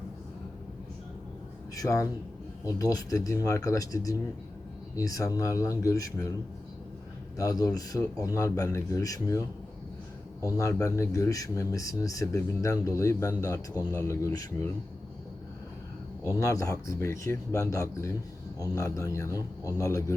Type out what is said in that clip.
Şu an o dost dediğim, arkadaş dediğim insanlarla görüşmüyorum. Daha doğrusu onlar benimle görüşmüyor. Onlar benimle görüşmemesinin sebebinden dolayı ben de artık onlarla görüşmüyorum. Onlar da haklı belki. Ben de haklıyım onlardan yana. Onlarla